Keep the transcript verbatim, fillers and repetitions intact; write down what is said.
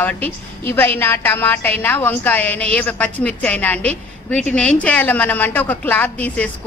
కాబట్టి ఇవైనా టమాటా అయినా వంకాయ అయినా ఏ పచ్చిమిర్చి అయినా అండి, వీటిని ఏం చేయాలి మనం అంటే ఒక క్లాత్ తీసేసుకు.